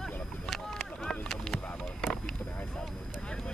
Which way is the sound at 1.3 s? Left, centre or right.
Centre.